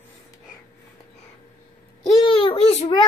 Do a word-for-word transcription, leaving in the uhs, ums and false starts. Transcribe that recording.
Ew, it's real.